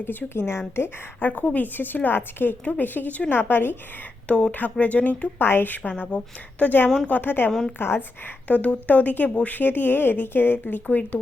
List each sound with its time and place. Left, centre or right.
0.0 s a woman's voice: left
0.3 s a woman's voice: left
1.3 s a woman's voice: left
3.3 s speech: left
4.5 s a woman's voice: left
5.4 s a woman's voice: left
5.9 s speech: left
6.7 s a woman's voice: left
8.4 s a woman's voice: left